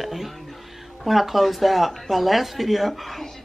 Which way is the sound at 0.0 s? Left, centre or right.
Centre.